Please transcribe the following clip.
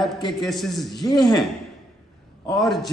के केसेस ये हैं और।